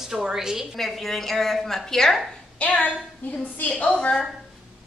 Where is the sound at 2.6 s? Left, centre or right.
Left.